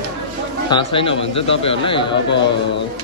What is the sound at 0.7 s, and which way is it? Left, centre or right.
Speech, centre.